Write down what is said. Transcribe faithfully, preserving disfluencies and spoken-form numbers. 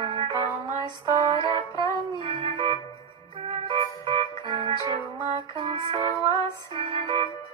Conta uma história pra mim, cante uma canção assim.